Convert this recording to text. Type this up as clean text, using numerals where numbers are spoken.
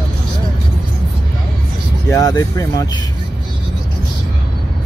Yeah, they pretty much.